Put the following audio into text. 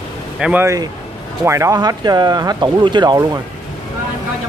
Em ơi, ngoài đó hết tủ luôn chứ đồ luôn rồi.